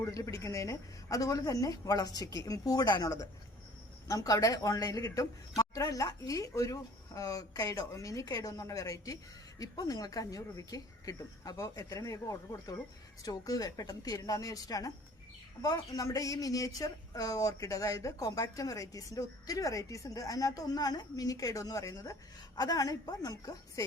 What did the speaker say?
കൂടുതൽ പിടിക്കുന്നതിന്, അതുപോലെ തന്നെ വളർച്ചയ്ക്ക് പൂവിടാനുള്ളത് നമുക്കവിടെ ഓൺലൈനിൽ കിട്ടും. മാത്രമല്ല ഈ ഒരു കൈഡോ, മിനി കൈഡോ എന്ന് പറഞ്ഞ വെറൈറ്റി ഇപ്പോൾ നിങ്ങൾക്ക് 500 രൂപയ്ക്ക് കിട്ടും. അപ്പോൾ എത്രയും വേഗം ഓർഡർ കൊടുത്തോളൂ, സ്റ്റോക്ക് പെട്ടെന്ന് തീരണ്ടെന്ന് വെച്ചിട്ടാണ്. അപ്പോൾ നമ്മുടെ ഈ മിനിയേച്ചർ ഓർക്കിഡ്, അതായത് കോമ്പാക്റ്റ് വെറൈറ്റീസിന്റെ ഒത്തിരി വെറൈറ്റീസ് ഉണ്ട്. അതിനകത്ത് ഒന്നാണ് മിനി കൈഡോ എന്ന് പറയുന്നത്. അതാണ് ഇപ്പോൾ നമുക്ക്.